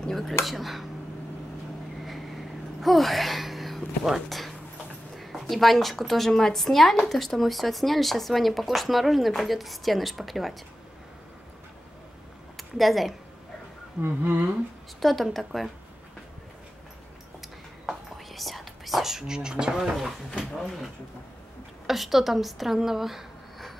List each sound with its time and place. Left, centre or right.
0.1 s a woman's voice: centre
2.8 s a woman's voice: centre
12.5 s speech: centre
14.0 s humming: right
15.0 s a woman's voice: centre
17.8 s whispering: centre
19.8 s a woman's voice: centre